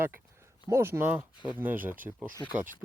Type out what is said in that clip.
Jak można pewne rzeczy poszukać.